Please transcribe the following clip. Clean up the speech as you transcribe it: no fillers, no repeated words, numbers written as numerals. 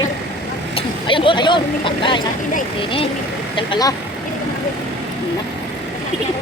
Ayun, ayun, ayun. Patay na. Diyan pala. Na.